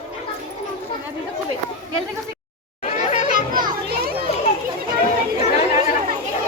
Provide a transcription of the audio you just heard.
ಎಲ್ರಿಗೂ.